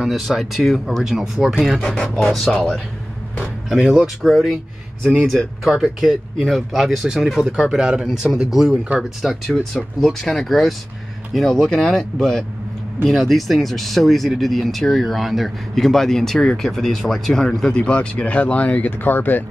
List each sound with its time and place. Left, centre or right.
0.0 s speech: centre
2.3 s speech: centre
3.6 s speech: centre
17.6 s speech: centre